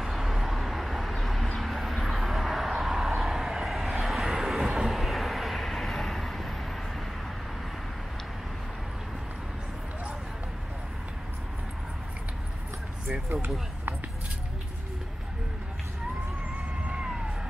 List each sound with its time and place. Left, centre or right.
0.0 s vehicle: centre
3.1 s a sound: centre
4.0 s vehicle: centre
13.3 s speech: right
16.8 s music: centre